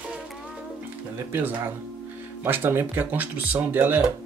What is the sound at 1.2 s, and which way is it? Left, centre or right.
Speech, right.